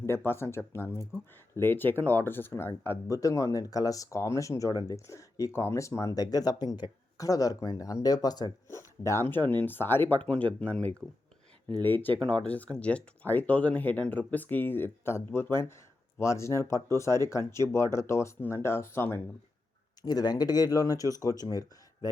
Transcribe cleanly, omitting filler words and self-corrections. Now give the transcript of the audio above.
100% చెప్తున్నాను మీకు. లేట్ చేయకుండా ఆర్డర్ చేసుకుని అద్భుతంగా ఉందండి. కలర్స్ కాంబినేషన్ చూడండి. ఈ కాంబినేషన్ మన దగ్గర తప్ప ఇంకెక్కడ దొరకవండి. 100% డ్యామ్ షూర్ నేను సారీ పట్టుకొని చెప్తున్నాను మీకు. లేట్ చేయకుండా ఆర్డర్ చేసుకుని జస్ట్ 5800 రూపీస్కి ఇంత అద్భుతమైన ఒరిజినల్ పట్టు సారీ కంచి బార్డర్తో వస్తుందంటే అస్సామండి. ఇది వెంకటగిరిలోనే చూసుకోవచ్చు మీరు.